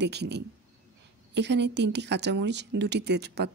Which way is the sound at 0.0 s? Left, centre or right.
Right.